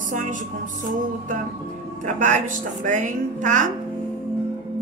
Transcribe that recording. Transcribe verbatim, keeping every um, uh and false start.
De consulta, trabalhos também, tá?